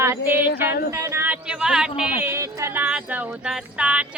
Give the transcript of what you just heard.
ते चंदनाचे वाटे, चला जाऊ दत्ताच्या.